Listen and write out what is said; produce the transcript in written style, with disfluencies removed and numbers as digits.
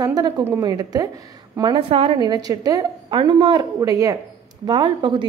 சந்தன குங்குமம் எடுத்து மனசார நினைச்சிட்டு அனுமார் உடைய வால் பகுதி.